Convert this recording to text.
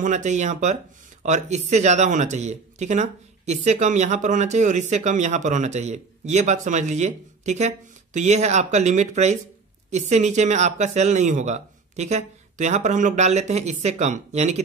होना चाहिए यहाँ पर और इससे ज़्यादा होना चाहिए, ठीक है ना। इससे कम यहाँ पर होना चाहिए और इससे कम यहाँ पर होना चाहिए, ये बात समझ लीजिए, ठीक है। तो ये है आपका लिमिट प्राइस, इससे नीचे में आपका सेल नहीं होगा, ठीक है। तो यहाँ पर हम लोग डाल लेते हैं इससे कम, यानी कि।